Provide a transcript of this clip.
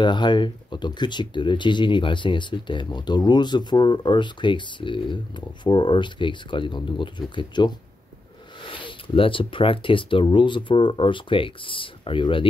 할 어떤 규칙들을 지진이 발생했을 때 뭐 the rules for earthquakes, 뭐 for earthquakes까지 넣는 것도 좋겠죠. Let's practice the rules for earthquakes. Are you ready?